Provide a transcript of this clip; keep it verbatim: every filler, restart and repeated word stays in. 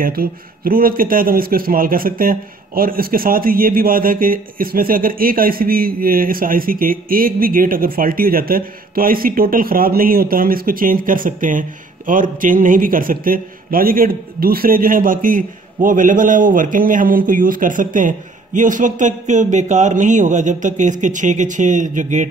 हैं, तो ज़रूरत के तहत हम इसको इस्तेमाल कर सकते हैं। और इसके साथ ही ये भी बात है कि इसमें से अगर एक आईसी भी, इस आईसी के एक भी गेट अगर फॉल्टी हो जाता है तो आईसी टोटल ख़राब नहीं होता, हम इसको चेंज कर सकते हैं और चेंज नहीं भी कर सकते। लॉजिक गेट दूसरे जो हैं बाकी वो अवेलेबल है, वो वर्किंग में हम उनको यूज़ कर सकते हैं। ये उस वक्त तक बेकार नहीं होगा जब तक इसके छः के छः जो गेट।